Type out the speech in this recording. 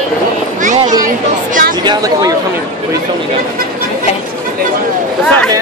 Ready. You gotta look where you're coming, where you're filming. Okay. What's up, man?